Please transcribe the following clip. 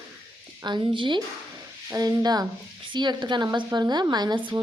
5, 2. C வெக்டருக்கான numbers பாருங்கள், -1.